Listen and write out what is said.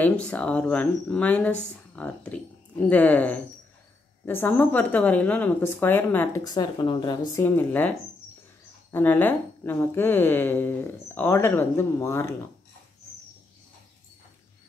Times R1 minus R3. இந்த சம்மை பொறுத்த வரையிலும் நமக்கு ஸ்கொயர் மேட்ரிக்ஸாக இருக்கணுன்ற அவசியம் இல்லை. அதனால் நமக்கு ஆர்டர் வந்து மாறலாம்.